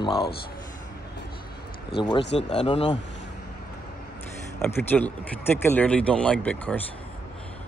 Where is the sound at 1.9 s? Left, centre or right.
Left.